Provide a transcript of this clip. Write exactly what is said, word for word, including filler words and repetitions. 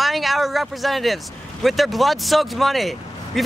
Buying our representatives with their blood-soaked money. We've